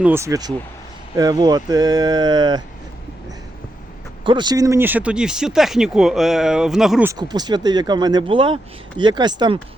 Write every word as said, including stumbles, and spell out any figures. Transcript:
Свячу. Е, вот, е... Коротше, він мені ще тоді всю техніку е, в нагрузку посвятив, яка в мене була. Якась там.